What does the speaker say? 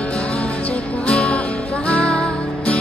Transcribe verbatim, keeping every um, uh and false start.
時間が。